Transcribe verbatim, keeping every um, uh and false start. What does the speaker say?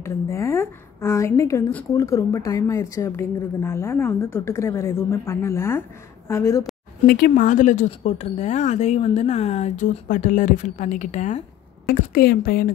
இருந்தேன். இன்றைக்கி வந்து ஸ்கூலுக்கு ரொம்ப டைம் ஆயிடுச்சு அப்படிங்கிறதுனால நான் வந்து தொட்டுக்கிற வேறு எதுவுமே பண்ணலை. வெறும் இன்றைக்கி மாதுளை ஜூஸ் போட்டிருந்தேன். அதையும் வந்து நான் ஜூஸ் பாட்டிலில் ரீஃபில் பண்ணிக்கிட்டேன். நெக்ஸ்ட்டு என் பையனுக்கு.